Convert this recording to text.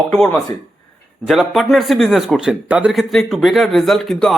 October মাসে যারা partnership business করছেন তাদের ক্ষেত্রে একটু বেটার রেজাল্ট কিন্তু।